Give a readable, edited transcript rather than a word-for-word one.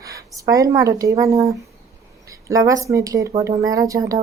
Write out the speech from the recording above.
Spoil ಮಾಡುತ್ತೆ. ಇವನ್ lovers middle ಇರ್ಬೋದು, marriage.